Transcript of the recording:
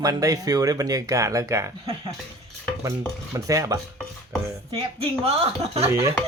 มันได้ feel ได้บรรยากาศแล้วกะ มันแซ่บอ่ะ เออ แซ่บจริงบ่ อีหลี